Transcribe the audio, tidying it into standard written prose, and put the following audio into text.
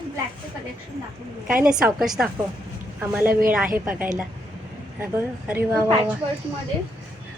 ब्लॅकचं collection दाखवून. काय नाही, सावकाश दाखव, आम्हाला वेळ आहे बघायला. हा बघ, अरे वा वा वा. मध्ये.